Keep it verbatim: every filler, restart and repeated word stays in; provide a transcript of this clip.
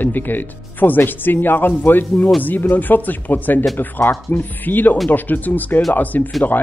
entwickelt. Vor sechzehn Jahren wollten nur siebenundvierzig Prozent der Befragten viele Unterstützungsgelder aus dem föderalen